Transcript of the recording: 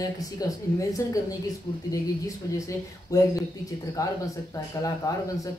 किसी का इन्वेंशन करने की स्फूर्ति देगी, जिस वजह से वह एक व्यक्ति चित्रकार बन सकता है, कलाकार बन सकता।